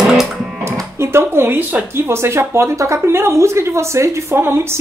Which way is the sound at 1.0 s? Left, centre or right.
Right.